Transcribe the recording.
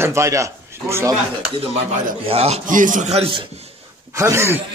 Weiter. Geh doch mal weiter. Ja. Hier ist doch gar nicht. Haben Sie.